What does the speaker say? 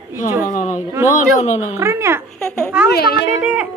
Hijau. No, no, no, no, no, no, no. Keren ya? Awas tangan Dede.